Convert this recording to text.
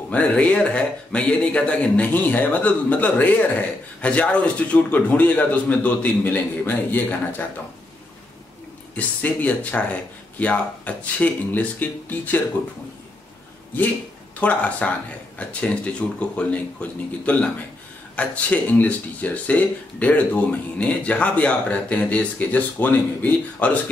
मैंने रेयर है, मैं ये नहीं कहता कि नहीं है, मतलब रेयर है। हजारों इंस्टीट्यूट को ढूंढिएगा तो उसमें 2-3 मिलेंगे, मैं ये कहना चाहता हूं। इससे भी अच्छा है कि आप अच्छे इंग्लिश के टीचर को ढूंढिए। ये थोड़ा आसान है अच्छे इंस्टीट्यूट को खोजने की तुलना में। अच्छे इंग्लिश टीचर से 1.5-2 महीने जहां भी आप रहते हैं देश के जिस कोने में भी, और उसके